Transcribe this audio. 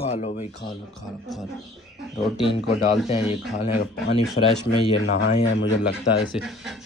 खा लो भाई, खा लो खा लो खा लो। रोटी इनको डालते हैं, ये खा लें। पानी फ्रेश में ये नहाए हैं, मुझे लगता है ऐसे।